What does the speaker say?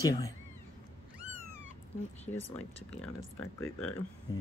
Doing? He doesn't like to be on his back like that.